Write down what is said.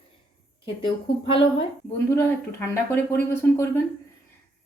খেতেও খুব ভালো হয়। বন্ধুরা, একটু ঠান্ডা করে পরিবেশন করবেন।